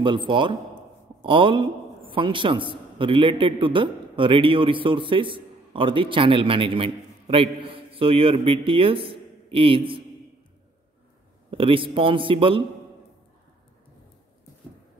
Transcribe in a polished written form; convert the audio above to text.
For all functions related to the radio resources or the channel management, right? So your BTS is responsible.